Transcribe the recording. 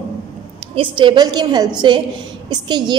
इस टेबल की हेल्प से इसके ये।